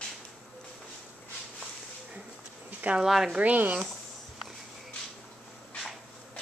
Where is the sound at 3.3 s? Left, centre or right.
Right.